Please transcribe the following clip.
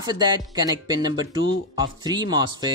After that, connect pin number 2 of 3 MOSFET.